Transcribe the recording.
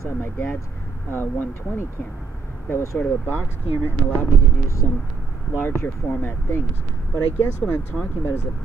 On my dad's 120 camera. That was sort of a box camera and allowed me to do some larger format things. But I guess what I'm talking about is the